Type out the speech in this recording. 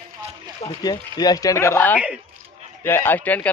देखिए ये स्टैंड कर रहा है, ये स्टैंड कर।